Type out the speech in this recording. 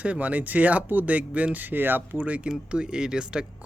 মানে যে আপু দেখবেন সে আপুরে কিন্তু এই ড্রেসটা।